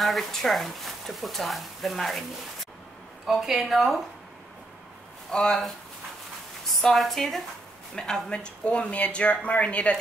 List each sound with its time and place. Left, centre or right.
0.0 s speech: centre
3.3 s speech: centre
5.3 s speech: centre
6.8 s speech: centre; by 9.9 s left